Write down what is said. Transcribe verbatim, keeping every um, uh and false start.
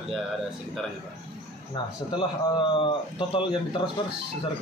Ya, ada sekitarannya, Pak. Nah, setelah uh, total yang ditransfer secara